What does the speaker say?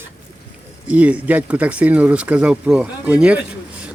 І дядько так сильно розказав про Конект.